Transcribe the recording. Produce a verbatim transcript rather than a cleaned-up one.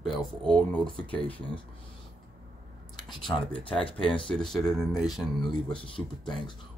Bell for all notifications. If you're trying to be a taxpaying citizen of the nation, and leave us a super thanks.